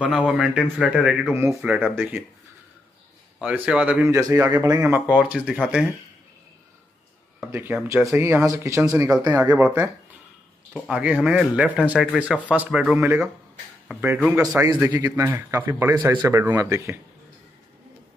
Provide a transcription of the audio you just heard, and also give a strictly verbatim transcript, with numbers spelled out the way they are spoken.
बना हुआ maintain flat है, ready to move flat है। आप देखिए, और इसके बाद अभी हम जैसे ही आगे बढ़ेंगे हम आपको और चीज़ दिखाते हैं। अब देखिए, हम जैसे ही यहाँ से किचन से निकलते हैं, आगे बढ़ते हैं, तो आगे हमें left hand side पे इसका फर्स्ट बेडरूम मिलेगा। अब बेडरूम का साइज़ देखिए कितना है, काफ़ी बड़े साइज़ का बेडरूम है। आप देखिए।